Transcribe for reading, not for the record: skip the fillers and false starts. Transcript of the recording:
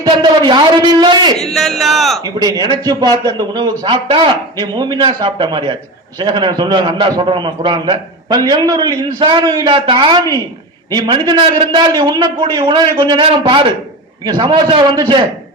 தந்தவன் யாரும் இல்லை. இப்படி நினைச்சு பார்த்து அந்த உணவு சாப்பிட்டா நீ மூமினா சாப்பிட்ட மாதிரி ஆச்சு. சேகனா சொல்லுவாங்க, அல்லாஹ் சொல்றான் குர்ஆன்ல, பல் யன்துருல் இன்சானு இலா தாமி. நீ மனிதனாக இருந்தால் நீ உண்ணக்கூடிய உணவை கொஞ்ச நேரம் பாரு. இங்க சமோசா வந்துச்சே,